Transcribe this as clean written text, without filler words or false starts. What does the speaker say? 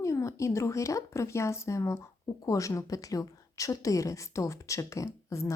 І другий ряд пров'язуємо у кожну петлю 4 стовпчики з